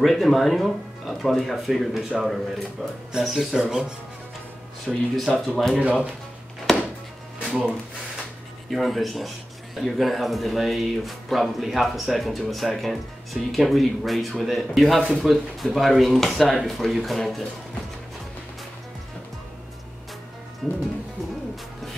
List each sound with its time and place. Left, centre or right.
0.0 s speech: centre
4.8 s speech: centre
5.8 s speech: right
7.3 s music: centre
8.6 s speech: centre
20.6 s speech: centre